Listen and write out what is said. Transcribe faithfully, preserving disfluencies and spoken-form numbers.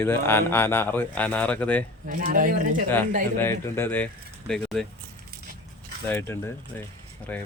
ഇത് അന- അനാറ് അനാറൊക്കെ ദേ ആ, ഇതായിട്ടുണ്ട്. ദേ ഇതൊക്കെ ദേ ഇതായിട്ടുണ്ട്. ദേ നിറയെ.